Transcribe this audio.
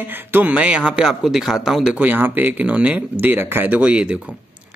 तो मैं यहाँ पे आपको दिखाता हूँ, देखो यहाँ पे एक इन्होंने दे रखा है, देखो ये देखो।